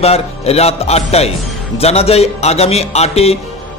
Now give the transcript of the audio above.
রাত 8টায়। জানা যায়, আগামী 8ই।